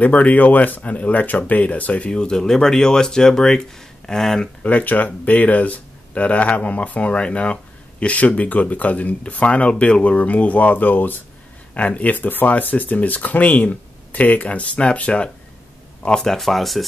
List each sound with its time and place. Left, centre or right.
0.0 s speech: left; by 4.5 s centre
4.6 s speech: left
11.7 s speech: left
16.1 s speech: centre